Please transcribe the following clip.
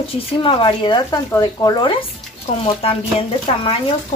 Muchísima variedad tanto de colores como también de tamaños.